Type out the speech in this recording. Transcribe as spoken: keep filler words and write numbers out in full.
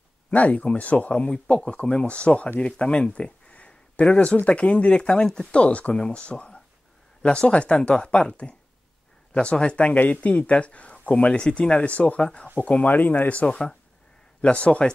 Nadie come soja, muy pocos comemos soja directamente. Pero resulta que indirectamente todos comemos soja. La soja está en todas partes. La soja está en galletitas, como lecitina de soja o como harina de soja. La soja.